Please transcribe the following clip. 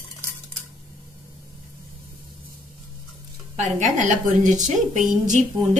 பாருங்க, நல்லா பொரிஞ்சிச்சு. இப்போ இஞ்சி பூண்டு